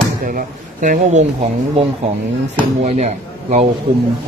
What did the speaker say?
เข้าใจแล้วแสดงว่าวงของเซียนมวยเนี่ย เราคุม